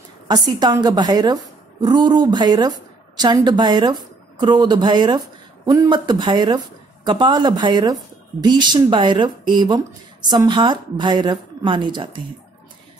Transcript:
असितांग भैरव, रूरू भैरव, चंड भैरव, क्रोध भैरव, उन्मत्त भैरव, कपाल भैरव, भीषण भैरव एवं संहार भैरव माने जाते हैं।